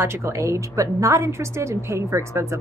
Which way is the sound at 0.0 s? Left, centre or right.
Right.